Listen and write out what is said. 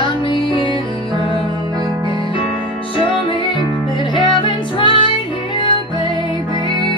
Got me in love again. Show me that heaven's right here, baby.